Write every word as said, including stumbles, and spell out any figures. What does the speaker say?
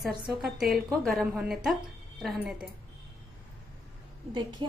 सरसों का तेल को गर्म होने तक रहने दें। देखिए।